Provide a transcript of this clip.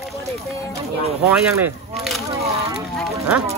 โอ้ หอยยังนี่ ฮะ